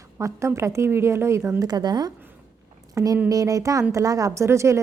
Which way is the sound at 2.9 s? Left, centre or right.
Right.